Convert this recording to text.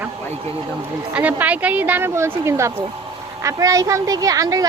পাইকারি দাম বলছি। আচ্ছা, পাইকারি দামে বলেছে কিন্তু আপু। আপনারা এখান থেকে আন্ডার।